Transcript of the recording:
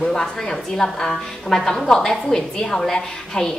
會話生油脂粒啊，同埋感覺咧敷完之後咧係。